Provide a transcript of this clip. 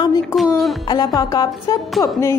अस्सलाम, अल्लाह पाक आप सबको अपने।